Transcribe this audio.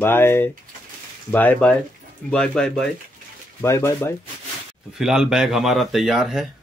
Bye bye bye bye bye bye bye bye bye. तो फिलहाल bag हमारा तैयार है।